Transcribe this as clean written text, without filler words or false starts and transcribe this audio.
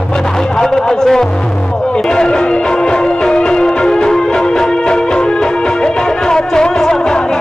હાલ કરશો.